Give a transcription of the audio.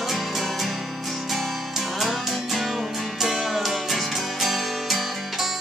Class. I'm nobody's man.